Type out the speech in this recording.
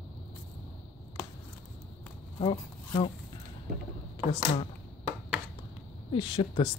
Oh, no. Guess not. They shipped this